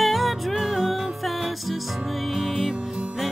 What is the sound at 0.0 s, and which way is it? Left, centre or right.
Music, centre.